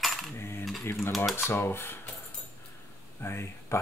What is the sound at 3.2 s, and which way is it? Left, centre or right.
Speech, left.